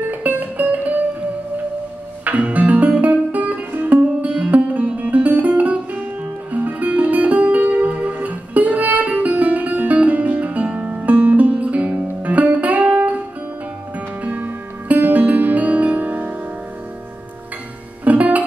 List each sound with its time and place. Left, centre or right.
0.0 s music: right
2.2 s music: right
18.0 s music: right